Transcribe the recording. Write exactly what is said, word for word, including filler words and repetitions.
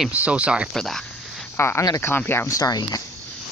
I'm so sorry for that. Uh, I'm gonna calm down and start again.